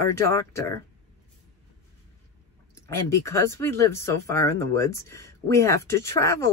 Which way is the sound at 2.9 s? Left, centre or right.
Centre.